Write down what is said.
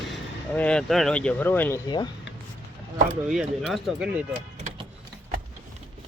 હવે 3 વાગે ભરવાની છે. હવે આપણે વ્યાજે નાસ્તો કરી લીધો.